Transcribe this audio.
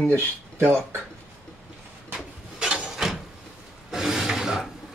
Is stuck.